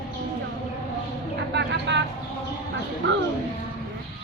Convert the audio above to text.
อ้าปากอ้าปากปาก